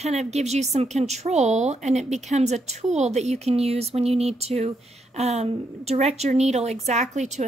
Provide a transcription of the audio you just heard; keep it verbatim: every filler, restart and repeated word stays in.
Kind of gives you some control, and it becomes a tool that you can use when you need to um, direct your needle exactly to a